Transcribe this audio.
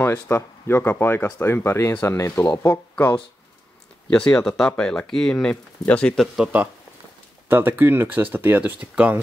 Noista joka paikasta ympäriinsä niin tulee pokkaus. Ja sieltä täpeillä kiinni. Ja sitten tältä kynnyksestä tietysti kans.